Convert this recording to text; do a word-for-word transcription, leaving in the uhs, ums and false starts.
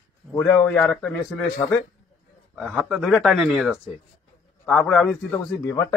করে ওই আর একটা মেয়ে ছেলের সাথে হাতটা ধরে টানে নিয়ে যাচ্ছে। তারপরে আমি চিন্তা করছি ব্যাপারটা।